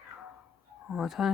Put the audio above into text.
저는.